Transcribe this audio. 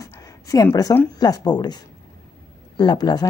Siempre son las pobres. La plaza.